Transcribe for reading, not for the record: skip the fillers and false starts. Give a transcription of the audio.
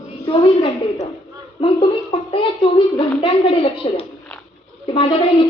24 घंटे येतं. मग तुम्ही फक्त या 24 घंट्यांकडे लक्ष द्या की माझ्याकडे हे.